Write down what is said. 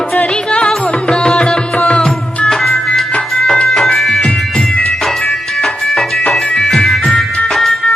ఒంటరిగా ఉన్నాడమ్మా.